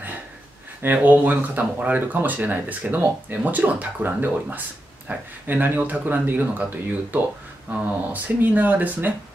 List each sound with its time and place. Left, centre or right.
0.8 s speech: right